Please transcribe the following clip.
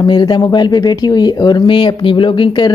मेरी मोबाइल पे बैठी हुई और मैं अपनी व्लॉगिंग कर।